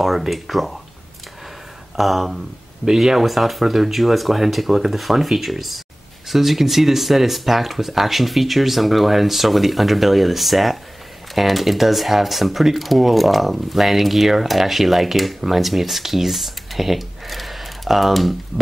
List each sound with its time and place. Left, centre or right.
0.0 s speech: centre
2.0 s speech: centre
18.5 s speech: centre